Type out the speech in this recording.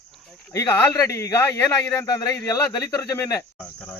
ಈಗ ಆಲ್ರೆಡಿ ಈಗ ಏನಾಗಿದೆ ಅಂತಂದ್ರೆ ಇದೆಲ್ಲ ದಲಿತರ ಜಮೀನೇ. Ka.